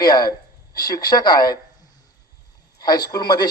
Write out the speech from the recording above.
आहेत, शिक्षक आहेत, हायस्कूलमध्ये.